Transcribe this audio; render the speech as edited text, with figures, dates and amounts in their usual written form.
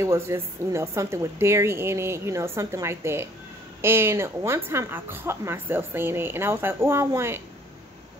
It was just, you know, something with dairy in it, you know, something like that. And one time I caught myself saying it, and I was like, oh, I want